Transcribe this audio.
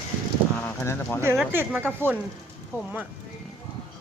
แค่นั้นพอแล้ว เดี๋ยวก็ติดมากับฝุ่นผมอ่ะ